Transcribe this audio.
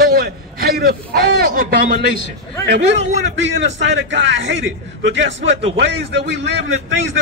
Lord hateth all abomination. And we don't want to be in the sight of God hated. But guess what? The ways that we live and the things that